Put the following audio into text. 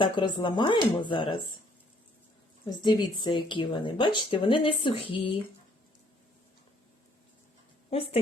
Так розламаємо зараз. Ось дивіться, які вони. Бачите, вони не сухі. Ось.